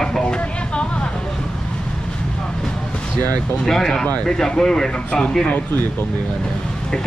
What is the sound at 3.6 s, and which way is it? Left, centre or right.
Speech, centre.